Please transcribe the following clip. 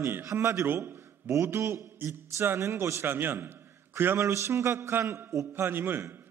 한마디로 모두 잊자는 것이라면 그야말로 심각한 오판임을